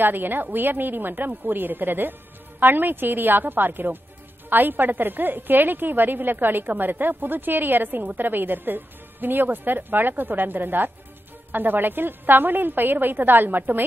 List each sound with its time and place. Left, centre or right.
0.0 s a woman's voice: right